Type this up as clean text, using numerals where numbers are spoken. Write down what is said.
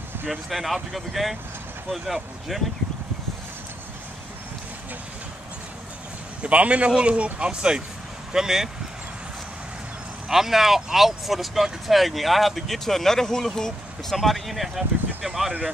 You understand the object of the game? For example, Jimmy, if I'm in the hula hoop, I'm safe. Come in. I'm now out for the skunk to tag me. I have to get to another hula hoop. If somebody in there, I have to get them out of there.